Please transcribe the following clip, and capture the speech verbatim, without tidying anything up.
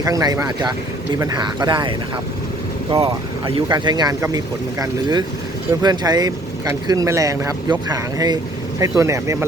ข้างในมันอาจจะมีปัญหาก็ได้นะครับ ก็อายุการใช้งานก็มีผลเหมือนกัน หรือเพื่อนๆใช้การขึ้นแม่แรงนะครับ ยกหางให้ให้ตัวแหนบเนี่ยมัน